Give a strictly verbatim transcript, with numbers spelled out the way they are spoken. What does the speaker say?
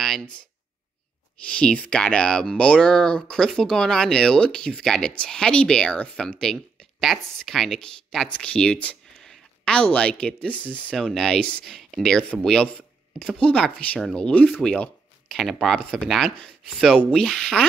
And he's got a motor crystal going on, and look, he's got a teddy bear or something. That's kind of, that's cute. I like it. This is so nice. And there's some wheels. It's a pullback feature and a loose wheel. Kind of bobs up and down. So we have